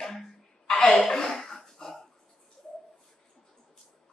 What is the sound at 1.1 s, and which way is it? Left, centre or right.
Cough, centre.